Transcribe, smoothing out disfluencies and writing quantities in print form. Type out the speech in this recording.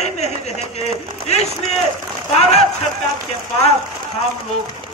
नहीं रहेंगे। इसलिए भारत सरकार के पास हम लोग।